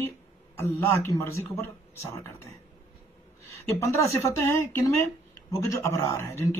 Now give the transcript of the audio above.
अल्लाह की मर्जी के ऊपर सब्र करते हैं। ये 15 सिफतें हैं किन में? वो कि जो अबरार हैं, जिनकी।